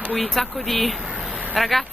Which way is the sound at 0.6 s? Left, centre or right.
Centre.